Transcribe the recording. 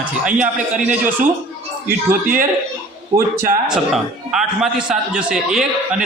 છે. અહીંયા આપણે કરીને જોશું. 78 ઓછા 57, 8માંથી 7 જશે 1 અને.